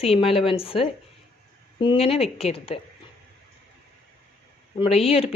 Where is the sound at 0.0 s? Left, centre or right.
Left.